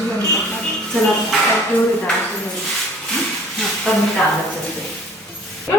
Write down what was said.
चला, एवढी डाळ शिजवली. हं? तर मी कांदा चिरते.